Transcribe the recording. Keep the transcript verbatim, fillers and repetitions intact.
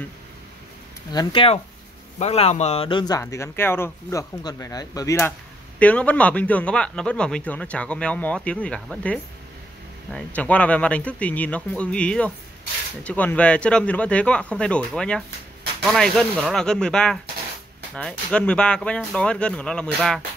Gắn keo. Bác nào mà đơn giản thì gắn keo thôi cũng được, không cần phải đấy. Bởi vì là tiếng nó vẫn mở bình thường các bạn, nó vẫn mở bình thường, nó chả có méo mó tiếng gì cả, vẫn thế. Đấy, chẳng qua là về mặt hình thức thì nhìn nó không ưng ý thôi. Đấy, chứ còn về chất âm thì nó vẫn thế các bạn, không thay đổi các bác nhá. Con này gân của nó là gân mười ba. Đấy, gân mười ba các bác nhá, đo hết gân của nó là mười ba.